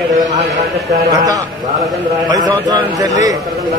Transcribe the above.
గత 10 సంవత్సరాల నుంచి వెళ్ళి.